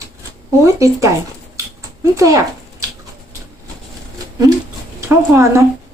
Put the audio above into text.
โอ้ย ติดใจ มันแซ่บ เฮาห่อเนาะ